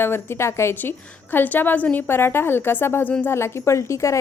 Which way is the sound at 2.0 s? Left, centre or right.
Left.